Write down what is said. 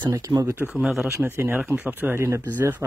كما قلت لكم هذا الرشمه الثانية راكم طلبتوها علينا بزاف.